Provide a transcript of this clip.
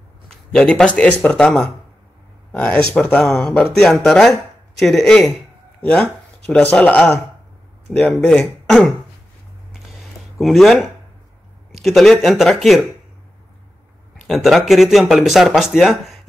Jadi pasti S pertama. Nah, S pertama. Berarti antara C, D, E ya. Sudah salah A dengan B. Kemudian kita lihat yang terakhir. Yang terakhir itu yang paling besar pasti ya.